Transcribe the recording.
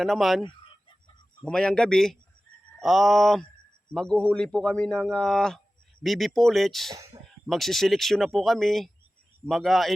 Na naman, mamayang gabi, maghuhuli po kami ng BB Pullets, magsiseleksyon na po kami, mag